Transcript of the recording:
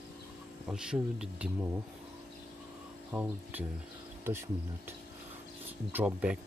I'll show you the demo how the touch me not drop back.